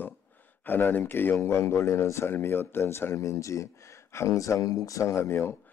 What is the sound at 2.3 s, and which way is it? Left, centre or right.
Speech, left.